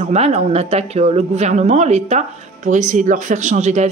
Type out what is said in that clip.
Normal, on attaque le gouvernement, l'État, pour essayer de leur faire changer d'avis.